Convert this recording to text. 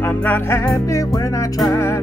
I'm not happy when I try.